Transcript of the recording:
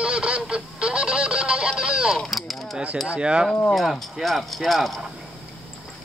Tunggu dulu, drone naikan dulu. Rantai siap-siap. Siap, siap, siap.